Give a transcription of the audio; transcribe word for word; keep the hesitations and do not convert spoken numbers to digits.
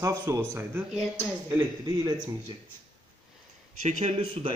Saf su olsaydı İletmezdi. Elektriği iletmeyecekti. Şekerli suda